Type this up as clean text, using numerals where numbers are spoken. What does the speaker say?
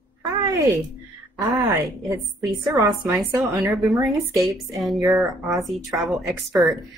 Hi, it's Lisa Rossmeissl, owner of Boomerang Escapes and your Aussie travel expert.